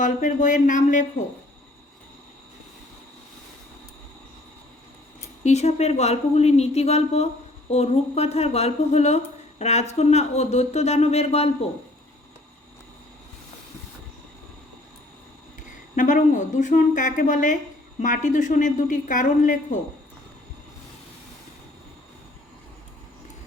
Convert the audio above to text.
গল্পের বইয়ের নাম লেখো। ঈশপের গল্পগুলি নীতিগল্প ও রূপকথার গল্প হল রাজকন্যা ও দৈত্য দানবের গল্প। নাম্বার 1, দূষণ কাকে বলে? মাটি দূষণের দুটি কারণ লেখো।